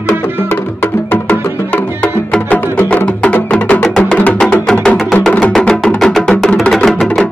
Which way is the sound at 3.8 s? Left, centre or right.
Centre.